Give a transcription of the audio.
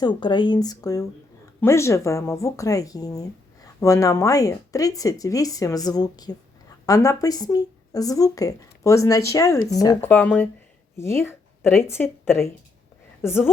Українською. Ми живемо в Україні. Вона має 38 звуків, а на письмі звуки позначаються буквами. Їх 33. Звук.